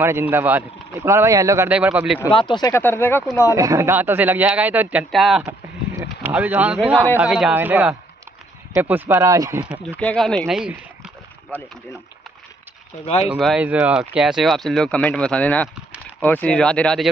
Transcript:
हमारे जिंदाबाद। कुणाल भाई हेलो कर दे एक बार पब्लिक को। दांतों से कतर देगा कुणाल। दांतों से लग जाएगा ये तो चट्टा। अभी जहाँ अभी जहाँ देगा ये पुष्पराज झुकेगा नहीं। नहीं वाले देना। तो गाइस कैसे हो आप सब लोग, कमेंट में बता देना। और श्री राधे राधे।